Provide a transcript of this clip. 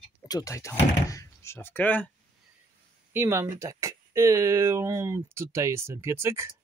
Tutaj tą szafkę. I mamy tak. Tutaj jest ten piecyk.